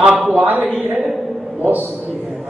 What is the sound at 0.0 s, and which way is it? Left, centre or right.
Speech, right.